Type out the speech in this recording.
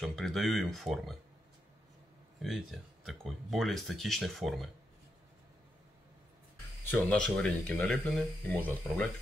Придаю им формы. Видите, такой более эстетичной формы. Все, наши вареники налеплены и можно отправлять.